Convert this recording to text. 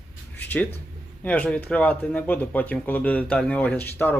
Щит. Я вже відкривати не буду, потім, коли буде детальний огляд щита,